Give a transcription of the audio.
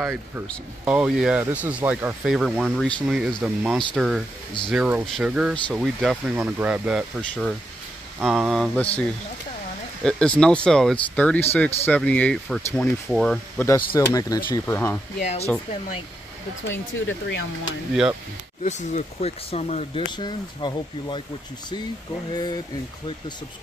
Person. Oh yeah, this is like our favorite one recently is the Monster Zero Sugar. So we definitely want to grab that for sure. Let's see. No sale on it. It's no sale. It's $36.78 for 24, but that's still making it cheaper, huh? Yeah, we spend like between 2 to 3 on one. Yep. This is a quick summer edition. I hope you like what you see. Go ahead and click the subscribe.